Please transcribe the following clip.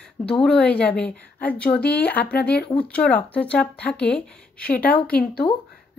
দূর হয়ে যাবে। আর যদি আপনাদের উচ্চ রক্তচাপ থাকে সেটাও কিন্তু